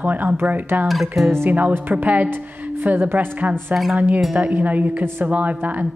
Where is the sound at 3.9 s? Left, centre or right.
Right.